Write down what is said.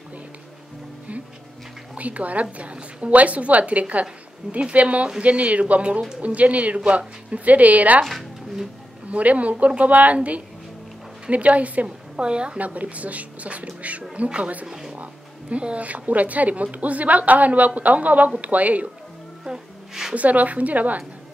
Kweri. Kwiga warabyanze, ubu wahise uvuga ati reka ndivemo, njye nirirwa mu rugo, njye nirirwa nzerera mpure mu rugo rw'abandi. Nibyo wahisemo? Oya. Ntabwo ari byiza, uzasubire ku ishuri, ntukabaze mama wawe. Yego. Uracyari muto, uzi ahantu aho ngaho bagutwayeyo, uzara bafungira abana.